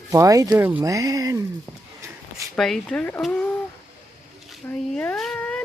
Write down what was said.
Spider-Man. Spider, oh. Ayan.